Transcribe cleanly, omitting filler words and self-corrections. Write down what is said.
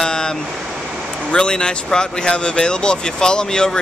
Really nice product we have available. If you follow me over